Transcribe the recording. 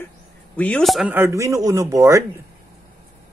We use an Arduino Uno board.